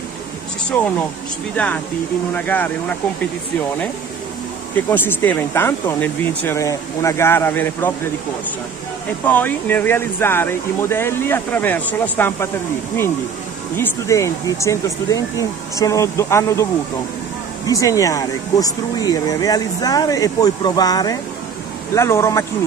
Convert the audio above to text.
Si sono sfidati in una gara, in una competizione che consisteva intanto nel vincere una gara vera e propria di corsa e poi nel realizzare i modelli attraverso la stampa 3D. Quindi gli studenti, 100 studenti, hanno dovuto disegnare, costruire, realizzare e poi provare la loro macchinina.